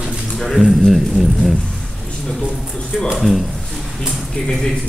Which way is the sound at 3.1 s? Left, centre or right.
Centre.